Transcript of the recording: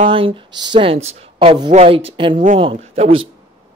Sense of right and wrong that was